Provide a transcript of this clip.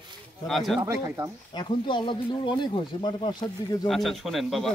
আচ্ছা। আমরাই খাইতাম। এখন তো আল্লাহ দিলে ওর অনেক হয়েছে, মানে 5-7 বিঘে জমি। আচ্ছা শোনেন বাবা।